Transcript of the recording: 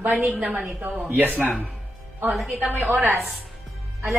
Banig naman ito. Yes, ma'am. Oh, nakita mo yung oras.